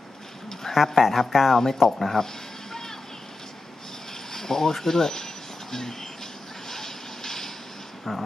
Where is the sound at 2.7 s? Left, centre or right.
Centre.